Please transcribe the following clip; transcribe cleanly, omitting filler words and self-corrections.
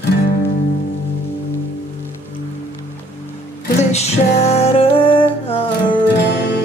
They shatter our